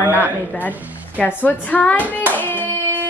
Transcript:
Not made bed. Guess what time it is?